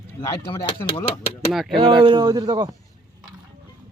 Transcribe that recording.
Light camera action বলো। না, camera. ওদের দেখো।